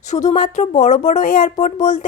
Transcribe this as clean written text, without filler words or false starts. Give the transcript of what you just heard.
শুধুমাত্র বড় বড় এয়ারপোর্ট বলতে।